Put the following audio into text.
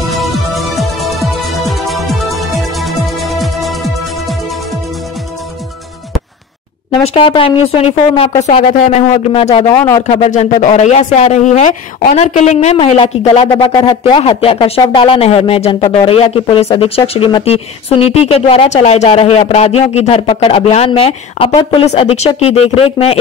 नमस्कार, prime news 24 में आपका स्वागत है। मैं हूं अग्रिमा जादौन और खबर जनपद औरैया से आ रही है। ऑनर किलिंग में महिला की गला दबाकर हत्या, हत्या कर शव डाला नहर में। जनपद औरैया की पुलिस अधीक्षक श्रीमती सुनीति के द्वारा चलाए जा रहे अपराधियों की धरपकड़ अभियान में अपर पुलिस अधीक्षक की देखरेख में।